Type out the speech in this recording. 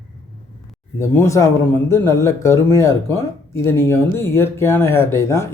இந்த மூசாம்பரம் வந்து நல்ல கருமையாக இருக்கும். இதை நீங்கள் வந்து இயற்கையான ஹேர் டை தான்.